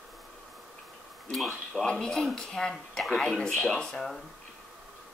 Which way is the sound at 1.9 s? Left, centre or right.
Centre.